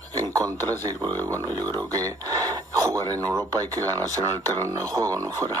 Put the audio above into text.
En contra, sí, porque bueno, yo creo que jugar en Europa hay que ganarse en el terreno de juego, no fuera.